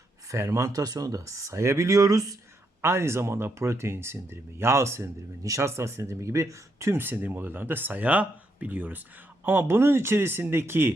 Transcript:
Fermentasyonu da sayabiliyoruz. Aynı zamanda protein sindirimi, yağ sindirimi, nişasta sindirimi gibi tüm sindirim olaylarını da sayabiliyoruz. Ama bunun içerisindeki